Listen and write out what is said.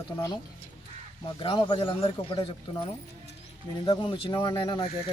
మా గ్రామ ప్రజలందరికీ ఒకటే చెప్తున్నాను. నేను ఇంతకుముందు చిన్నవాడినైనా నాకు ఏకైక.